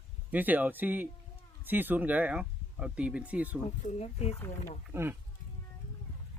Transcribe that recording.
นี่สิเอา4 40ก็ได้เอาตีเป็น40 60กับ40บอก อืม